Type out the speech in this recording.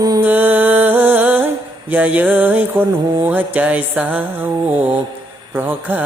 เอ๋ยอย่าเย้ยคนหัวใจเศร้า เพราะเข